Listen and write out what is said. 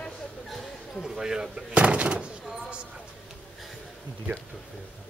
Kurva életben. Mindig ettől féltem.